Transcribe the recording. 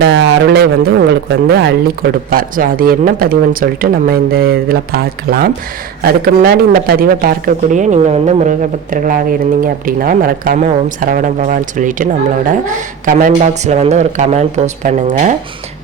அருளை வந்து உங்களுக்கு வந்து அள்ளி கொடுப்பார். ஸோ அது என்ன பதிவுன்னு சொல்லிட்டு நம்ம இந்த இதில் பார்க்கலாம். அதுக்கு முன்னாடி இந்த பதிவை பார்க்கக்கூடிய நீங்கள் வந்து முருக பக்தர்களாக இருந்தீங்க அப்படின்னா மறக்காமல் ஓம் சரவண பவான்னு சொல்லிட்டு நம்மளோட கமெண்ட் பாக்ஸில் வந்து ஒரு கமெண்ட் போஸ்ட் பண்ணுங்கள்.